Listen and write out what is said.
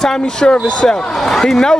Time he's sure of himself. He knows.